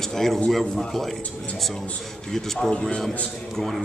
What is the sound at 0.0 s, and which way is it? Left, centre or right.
A man's voice, centre.